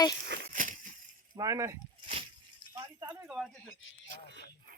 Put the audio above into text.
नाही नाही. पाणी चालू आहे का?